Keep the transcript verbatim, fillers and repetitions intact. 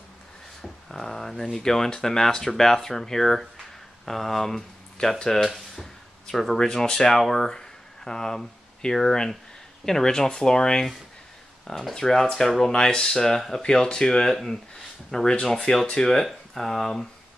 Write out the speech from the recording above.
Uh, and then you go into the master bathroom here. Um, got the sort of original shower um, here, and again, original flooring um, throughout. It's got a real nice uh, appeal to it and an original feel to it. Um,